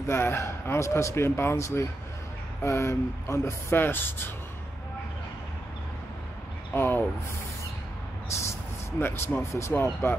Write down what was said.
There. I was supposed to be in Barnsley on the 1st of next month as well, but